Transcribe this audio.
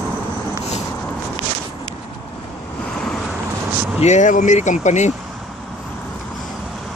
ये है वो मेरी कंपनी।